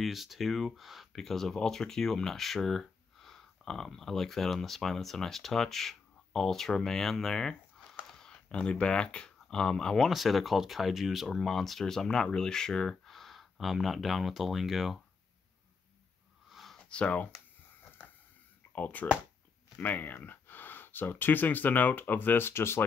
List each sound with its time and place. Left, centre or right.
0.0 s speech: centre
10.0 s speech: centre
16.4 s a sound: centre
16.7 s speech: centre
18.8 s speech: left